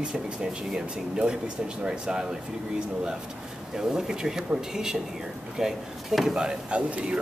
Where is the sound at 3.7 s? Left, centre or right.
Centre.